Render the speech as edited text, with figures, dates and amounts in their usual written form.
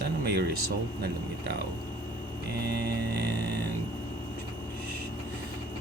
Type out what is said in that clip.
Sana may result na lumitaw. And